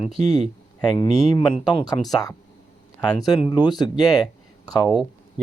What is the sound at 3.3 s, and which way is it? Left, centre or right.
Speech, centre.